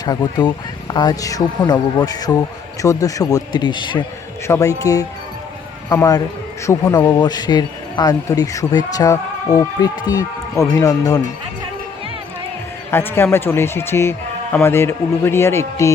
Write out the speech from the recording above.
স্বাগত। আজ শুভ নববর্ষ 1432। সবাইকে আমার শুভ নববর্ষের আন্তরিক শুভেচ্ছা ও প্রীতি অভিনন্দন। আজকে আমরা চলে এসেছি আমাদের উলুবেড়িয়ার একটি।